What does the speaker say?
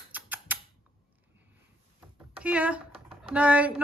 Here. No,